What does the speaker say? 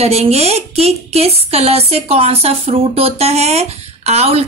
करेंगे कि किस कलर से कौन सा फ्रूट होता है, आउल।